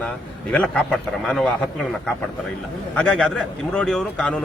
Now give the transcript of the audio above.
ಇವೆಲ್ಲ ಕಾಪಾಡ್ತಾರ, ಮಾನವ ಹಕ್ಕುಗಳನ್ನ ಕಾಪಾಡ್ತಾರ? ಇಲ್ಲ. ಹಾಗಾಗಿ ಆದ್ರೆ ತಿಮರೋಡಿ ಅವರು ಕಾನೂನು.